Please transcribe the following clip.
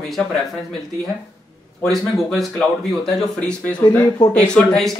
हमेशा प्रेफरेंस मिलती है। और इसमें गूगल क्लाउड भी होता है जो फ्री स्पेस होता है। 128।